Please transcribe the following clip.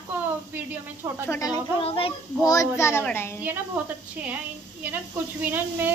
आपको वीडियो में छोटा दिख रहा होगा, बहुत ज्यादा बड़ा है। ये ना बहुत अच्छे हैं ये ना, कुछ भी ना इनमें।